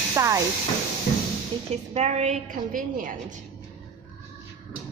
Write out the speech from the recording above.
Size. It is very convenient.